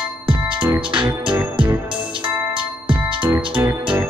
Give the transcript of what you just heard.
(no speech)